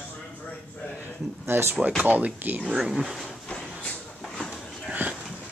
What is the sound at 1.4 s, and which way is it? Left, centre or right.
Speech, right.